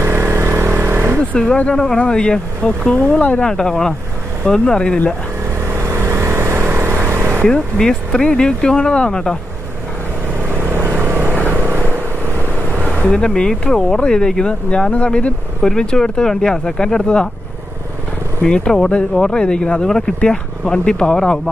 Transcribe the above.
എന്ത് സുഖമായിട്ടാണ് പോണത് നോക്കിയാ. ഓ കൂളായിട്ടാണ് കേട്ടോ പോണ, ഒന്നും അറിയുന്നില്ല. ഇത് BS3 Duke 200 ആണ് കേട്ടോ. ഇതിന്റെ മീറ്റർ ഓർഡർ ചെയ്തേക്കുന്നത് ഞാനും സമയത്ത് ഒരുമിച്ച് എടുത്ത വണ്ടിയാണ്, സെക്കൻഡ് എടുത്തതാ. മീറ്റർ ഓർഡർ ചെയ്തേക്കുന്നത്. അതും കൂടെ കിട്ടിയ വണ്ടി പവറാവും.